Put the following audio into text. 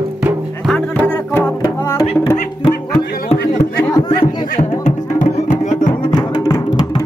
8 घंटा तेरा कबाब।